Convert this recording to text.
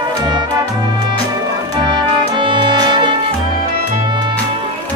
(no speech)